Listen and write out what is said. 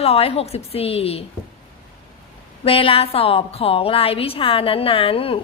เวลาสอบของรายวิชานั้นๆ